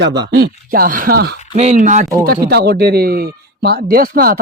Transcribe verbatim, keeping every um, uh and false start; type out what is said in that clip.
বা। মেইন মাত। কিতা কিতা করদে রে মা দেশ না।